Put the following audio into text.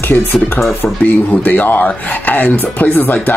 Kids to the curb for being who they are, and places like that.